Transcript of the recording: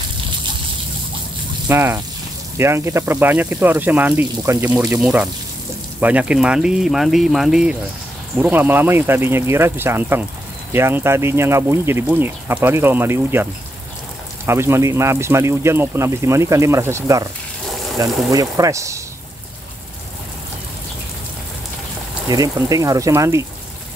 Nah, yang kita perbanyak itu harusnya mandi, bukan jemur-jemuran. Banyakin mandi, mandi, mandi. Burung lama-lama yang tadinya giras bisa anteng, yang tadinya nggak bunyi jadi bunyi. Apalagi kalau mandi hujan. Habis mandi hujan maupun habis dimandikan dia merasa segar dan tubuhnya fresh. Jadi yang penting harusnya mandi.